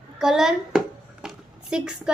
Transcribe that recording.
Colour 6.